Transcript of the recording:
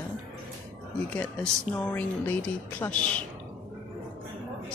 You get a snoring lady plush.